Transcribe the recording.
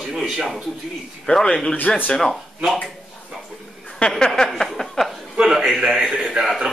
Noi siamo tutti vittime. Però le indulgenze no. No, no, quello è dall'altra.